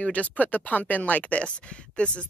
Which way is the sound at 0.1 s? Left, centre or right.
Left.